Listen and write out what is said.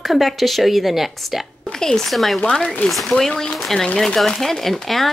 I'll come back to show you the next step. Okay, so my water is boiling and I'm going to go ahead and add